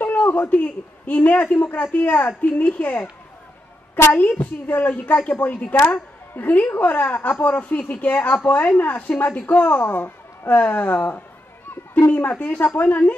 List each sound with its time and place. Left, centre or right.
0.0 s a sound: left
1.0 s a woman's voice: left
4.1 s a woman's voice: left